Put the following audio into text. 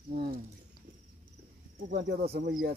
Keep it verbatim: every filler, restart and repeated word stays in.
嗯，不管钓到什么鱼啊。